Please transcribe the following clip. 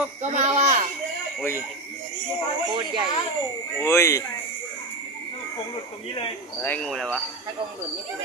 ก็มาว่ะ อุ้ย โคตรใหญ่ อุ้ย คงหลุดตรงนี้เลย เฮ้ยงูอะไรวะ ถ้ากงหลุดนี่กู